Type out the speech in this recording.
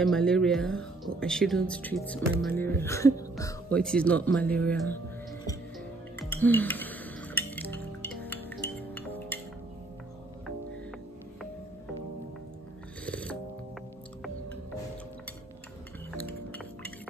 Malaria, or I shouldn't treat my malaria, or it is not malaria.